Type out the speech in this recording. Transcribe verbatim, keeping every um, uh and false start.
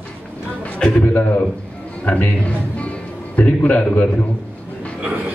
त्यति बेला हामी धेरै कुराहरू गर्थ्यौँ।